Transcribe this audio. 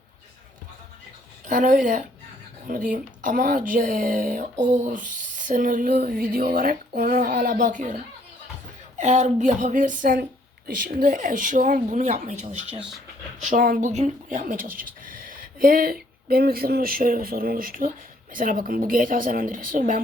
Yani öyle. Onu diyeyim. Ama o sınırlı video olarak ona hala bakıyorum. Eğer yapabilirsen şimdi şu an bunu yapmaya çalışacağız. Şu an bugün bunu yapmaya çalışacağız. Ve benim bilgisayarımda şöyle bir sorun oluştu. Mesela bakın, bu GTA San Andreas'ı ben